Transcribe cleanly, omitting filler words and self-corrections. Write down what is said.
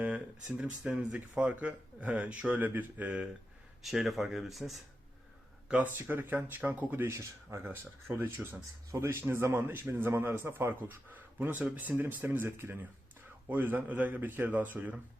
Sindirim sisteminizdeki farkı şöyle bir şeyle fark edebilirsiniz. Gaz çıkarırken çıkan koku değişir arkadaşlar. Soda içiyorsanız. Soda içtiğiniz zamanla içmediğiniz zaman arasında fark olur. Bunun sebebi sindirim sisteminiz etkileniyor. O yüzden özellikle bir kere daha söylüyorum.